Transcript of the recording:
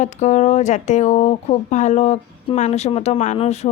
করো যাতে ও খুব ভালো মানুষের মতো মানুষ।